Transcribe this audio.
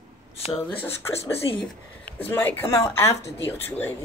So this is Christmas Eve. This might come out after DO2 Lady.